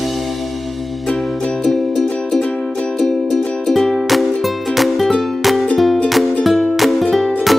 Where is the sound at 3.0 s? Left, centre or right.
Centre.